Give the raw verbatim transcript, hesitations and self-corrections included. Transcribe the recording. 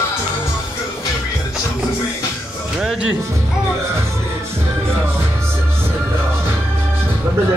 Ready. Labda.